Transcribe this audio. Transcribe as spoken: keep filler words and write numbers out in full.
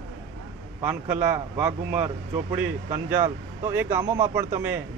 પાનખલા, વાઘુમર, ચોપડી, કંજાલ, તો એ ગામોમાં પણ તમે.